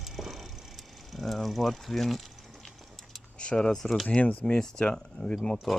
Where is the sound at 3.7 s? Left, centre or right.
Centre.